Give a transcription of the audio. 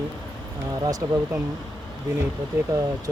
రాష్ట్ర ప్రభుత్వం దీని ప్రత్యేక.